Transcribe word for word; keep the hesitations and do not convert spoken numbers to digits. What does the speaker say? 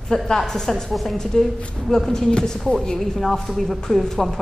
That that's a sensible thing to do, we'll continue to support you even after we've approved one project.